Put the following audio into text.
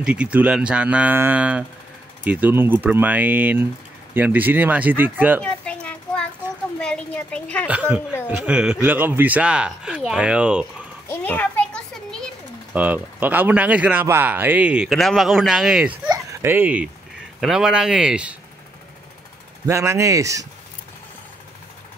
Di kidulan sana gitu nunggu bermain. Yang di sini masih tiga. Aku nyoteng aku kembali nyoteng aku loh. Lah kok bisa? Iya. Ayo. Ini HP ku sendiri. Oh, kok kamu nangis kenapa? Hei, kenapa kamu nangis? Hei, kenapa nangis? Nggak nangis.